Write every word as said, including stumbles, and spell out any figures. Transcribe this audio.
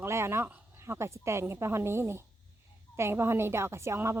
แล้วเนาะเฮาก็สิแต่งกันไปฮอนนี้นี่ แต่งไปฮอนนี้ดอกก็สิออกมา